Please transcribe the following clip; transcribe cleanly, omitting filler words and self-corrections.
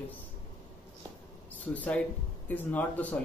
Suicide is not the solution.